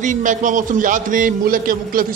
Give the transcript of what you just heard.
महकमा मौसमियात ने मुल्क के मुख्तलिफ।